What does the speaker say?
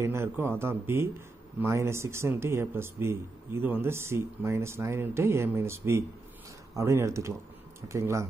என்ன இருக்கோ அதான் b minus 6 into a plus b. இது வந்து c minus 9 into a minus b அப்படின்னு எடுத்துக்கலாம். ஓகேங்களா?